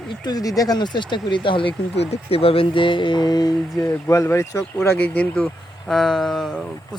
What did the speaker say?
একটু যদি দেখানোর চেষ্টা করি তাহলে কিন্তু দেখতে পাবেন যে এই যে গোয়ালবাড়ি চক ওর আগে কিন্তু।